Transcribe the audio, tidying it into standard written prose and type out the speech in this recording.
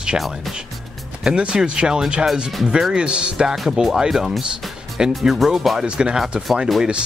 Challenge. And this year's challenge has various stackable items, and your robot is going to have to find a way to